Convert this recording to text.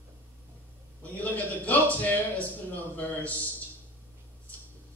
When you look at the goat's hair, let's put it on verse.